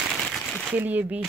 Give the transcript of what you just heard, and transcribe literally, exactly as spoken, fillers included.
इसके लिए भी।